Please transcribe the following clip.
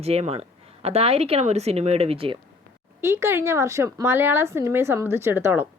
വിജയമാണ്. അതായിരിക്കണം ഒരു സിനിമയുടെ വിജയം. ഈ കഴിഞ്ഞ വർഷം മലയാള സിനിമയെ സംബന്ധിച്ചിടത്തോളം.